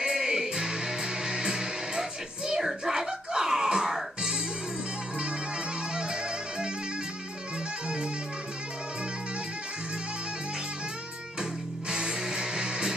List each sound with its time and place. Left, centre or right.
0.0 s music: centre
11.9 s music: centre